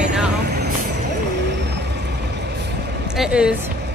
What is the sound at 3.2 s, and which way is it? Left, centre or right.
Speech, centre.